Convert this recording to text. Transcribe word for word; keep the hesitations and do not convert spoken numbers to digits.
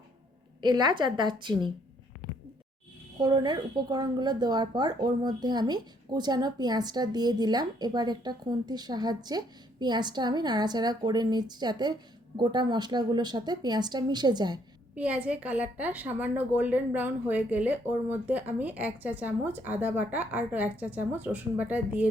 এলাচ আর দারচিনি। ফোড়নের উপকরণগুলো দেওয়ার পর ওর মধ্যে আমি কুচানো পেঁয়াজটা দিয়ে দিলাম। এবার একটা খুন্তির সাহায্যে পেঁয়াজটা আমি নাড়াচাড়া করে নিচ্ছি যাতে গোটা মশলাগুলোর সাথে পেঁয়াজটা মিশে যায়। পেঁয়াজের কালারটা সামান্য গোল্ডেন ব্রাউন হয়ে গেলে ওর মধ্যে আমি এক চা চামচ আদা বাটা আর এক চা চামচ রসুন বাটা দিয়ে।